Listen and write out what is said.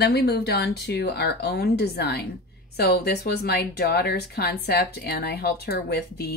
Then we moved on to our own design. So this was my daughter's concept, and I helped her with the